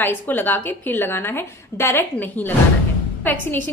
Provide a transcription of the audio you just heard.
Eyes को लगा के फिर लगाना है, डायरेक्ट नहीं लगाना है। वैक्सीनेशन।